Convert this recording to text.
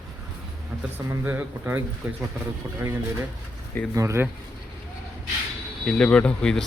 ಅದ್ರ ಸಂಬಂಧ ಕೊಟ್ಟಾಳಿಗೆ ಕಳಿಸ್ಕೊಟ್ಟಾರ. ಕೊಟ್ಟಾಳಿಗೆ ಬಂದೇವ್ರಿ. ಇದು ನೋಡ್ರಿ, ಇಲ್ಲೇ ಬೇಡ ಇದ್ರ.